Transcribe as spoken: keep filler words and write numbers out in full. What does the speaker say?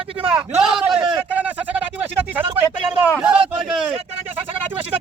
पीक विमा मिळालाच पाहिजे. शेतकऱ्यांना सरसकट अतिवृष्टीचा तीस हजार रुपये हेक्टरी अनुदान. मिळालाच पाहिजे. शेतकऱ्यांच्या सरसकट अतिवृष्टीचा.